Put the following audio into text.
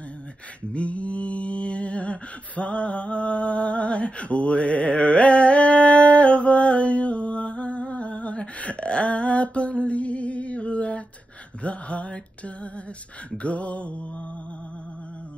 Near, far, wherever you are, I believe that the heart does go on.